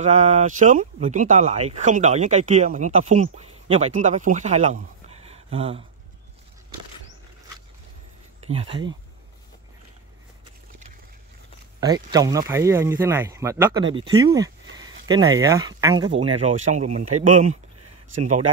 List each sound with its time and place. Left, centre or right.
0.0 s speech: right
8.5 s speech: centre
11.8 s speech: centre